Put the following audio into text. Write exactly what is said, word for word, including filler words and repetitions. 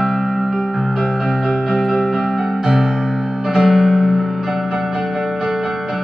(no speech)